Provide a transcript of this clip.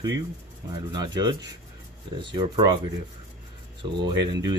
To you, I do not judge. That's your prerogative. So go ahead and do